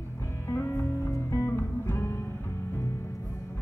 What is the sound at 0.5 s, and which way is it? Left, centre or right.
Music, left.